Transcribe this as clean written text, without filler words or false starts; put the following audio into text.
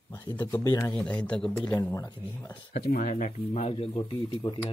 بس اداں گبے چ رہنا چاہیدا، اداں گبے چ لائن بنا کے دی بس۔ سچ ماریا نیٹ، میں گوٹی اٹی گوٹی۔